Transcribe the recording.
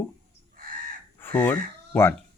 4 1।